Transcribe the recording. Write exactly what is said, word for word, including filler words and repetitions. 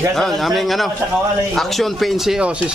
Ah, aming ano, Action P N C O, si